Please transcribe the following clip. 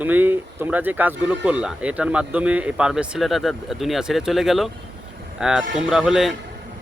তোমরা যে কাজগুলো করলা, এটার মাধ্যমে এই পারভেজ ছেলেটা দুনিয়া ছেড়ে চলে গেল। তোমরা হলে।